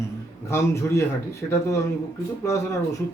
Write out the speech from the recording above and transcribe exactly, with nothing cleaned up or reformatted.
ঘাম ঝরিয়ে হাঁটি, সেটা তো আমি উপকৃত। প্লাস ওনার ওষুধ।